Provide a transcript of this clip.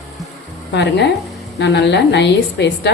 பாருங்க, நான் நல்லா நைஸ் பேஸ்ட்டாக.